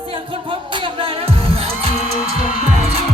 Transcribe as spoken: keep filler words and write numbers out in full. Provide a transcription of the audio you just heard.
เสียงคนพร้อมเปียกหน่อยนะ